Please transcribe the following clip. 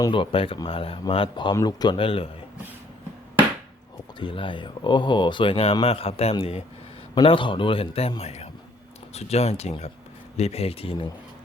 ต้องโดดไปกลับมาแล้ว มาพร้อมลุกจวนได้เลย6ทีไล่ โอ้โห สวยงามมากครับ แต้มนี้ มานั่งถอดดูเห็นแต้มใหม่ครับ สุดยอดจริงๆครับ replay อีกทีหนึ่ง